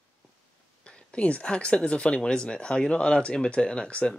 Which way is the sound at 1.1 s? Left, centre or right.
Left.